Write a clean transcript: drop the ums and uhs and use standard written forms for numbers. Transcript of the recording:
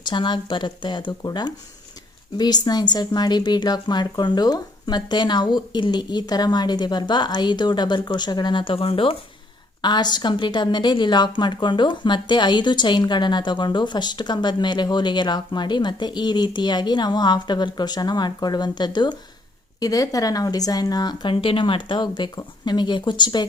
ಚೆನ್ನಾಗಿ ಬರುತ್ತೆ ಅದು ಕೂಡ. ಬೀಡ್ಸ್ನ ಇನ್ಸರ್ಟ್ ಮಾಡಿ ಬೀಡ್ ಲಾಕ್ ಮಾಡಿಕೊಂಡು ಮತ್ತೆ ನಾವು ಇಲ್ಲಿ ಈ ಥರ ಮಾಡಿದ್ದೀವಲ್ವ, 5 ಡಬಲ್ ಕ್ರೋಶಗಳನ್ನು ತಗೊಂಡು ಆರ್ಚ್ ಕಂಪ್ಲೀಟ್ ಆದಮೇಲೆ ಇಲ್ಲಿ ಲಾಕ್ ಮಾಡಿಕೊಂಡು ಮತ್ತೆ 5 ಚೈನ್ಗಳನ್ನು ತಗೊಂಡು ಫಸ್ಟ್ ಕಂಬದ ಮೇಲೆ ಹೋಲಿಗೆ ಲಾಕ್ ಮಾಡಿ ಮತ್ತೆ ಈ ರೀತಿಯಾಗಿ ನಾವು ಹಾಫ್ ಡಬಲ್ ಕ್ರೋಶನ ಮಾಡ್ಕೊಳ್ಳುವಂಥದ್ದು. ಇದೇ ಥರ ನಾವು ಡಿಸೈನ್ನ ಕಂಟಿನ್ಯೂ ಮಾಡ್ತಾ ಹೋಗಬೇಕು. ನಿಮಗೆ ಕುಚ್ಚು.